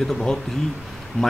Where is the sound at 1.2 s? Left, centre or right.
Left.